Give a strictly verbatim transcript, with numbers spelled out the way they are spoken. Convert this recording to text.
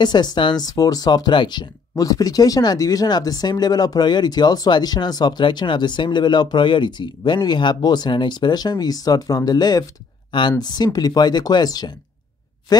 S stands for subtraction. Multiplication and division have the same level of priority. Also, addition and subtraction have the same level of priority. When we have both in an expression, we start from the left and simplify the question.